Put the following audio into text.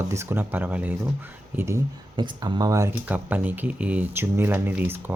తీసుకున్నా పర్వాలేదు ఇది. నెక్స్ట్ అమ్మవారికి కప్పనికి ఈ చున్నీలన్నీ తీసుకోవాలి.